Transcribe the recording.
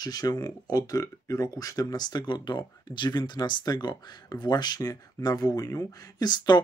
Się od roku 17 do 19 właśnie na Wołyniu. Jest to